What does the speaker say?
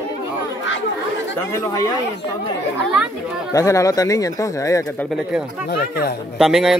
Dáselos allá y entonces. Dásela a la otra niña entonces, a ella que tal vez le queda. No le queda. También hay.